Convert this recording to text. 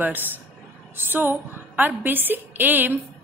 So our basic aim